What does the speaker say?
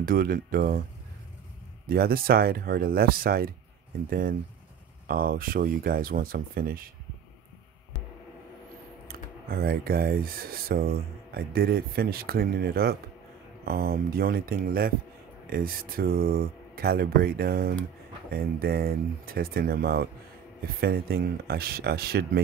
Do the other side, or the left side, and then I'll show you guys once I'm finished. Alright guys, so I did it, finished cleaning it up. The only thing left is to calibrate them and then testing them out. If anything, I should make